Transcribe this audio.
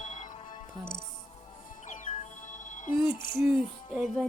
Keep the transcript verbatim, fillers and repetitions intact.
Parası. üç yüz. Evet.